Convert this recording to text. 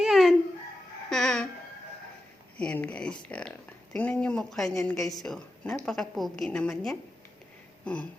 Ayan. Ah. Ayan guys. Tingnan niyo mukha niyan guys. Oh. Napaka-pogi naman yan.